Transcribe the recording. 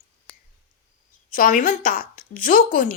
स्वामी म्हणतात, जो कोणी.